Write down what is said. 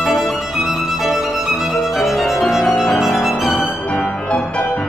(no speech)